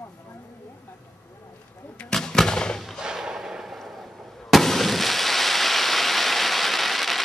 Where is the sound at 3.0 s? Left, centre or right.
Centre.